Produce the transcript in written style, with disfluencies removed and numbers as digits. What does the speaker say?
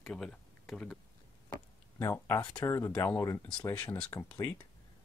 Give it a go. Now, after the download and installation is complete,